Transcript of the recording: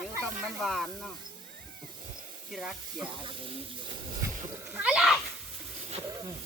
คำมันหวานเนาะ ที่รักจ๋า